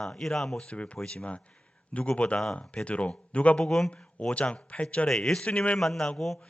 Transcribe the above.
이러한 모습을 보이지만 누구보다 베드로, 누가복음 5장 8절에 예수님을 만나고